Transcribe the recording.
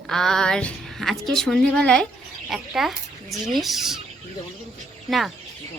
আর আজকে সন্ধেবেলায় একটা জিনিস না।